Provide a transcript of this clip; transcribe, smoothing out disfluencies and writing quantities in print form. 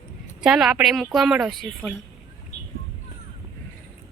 ચાલો, આપણે મૂકવા મળો શ્રીફળ.